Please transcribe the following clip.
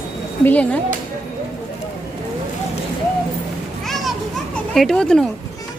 బిల్లేనా? ఎటు పోతున్నావు?